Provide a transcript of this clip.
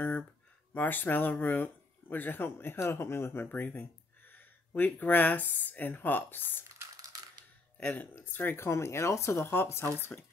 Herb, marshmallow root, which will help me with my breathing. Wheatgrass and hops. And it's very calming. And also the hops helps me.